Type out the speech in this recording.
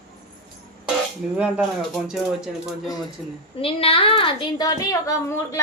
నువ్వే అంటాను కొంచెం వచ్చింది, కొంచెం వచ్చింది. నిన్న దీంతో ఒక 3.